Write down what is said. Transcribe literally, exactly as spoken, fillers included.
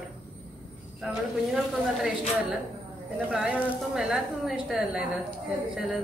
നമ്മൾ കുഞ്ഞുങ്ങൾക്കൊന്നും അത്ര ഇഷ്ടമല്ല, പിന്നെ പ്രായമുള്ളവർക്കും എല്ലാവർക്കും ഒന്നും ഇഷ്ടമല്ല ഇത്. ചില.